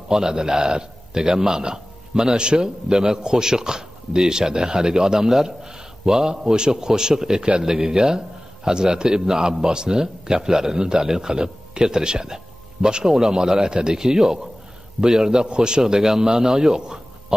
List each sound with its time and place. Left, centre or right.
0.1 s a man's voice: centre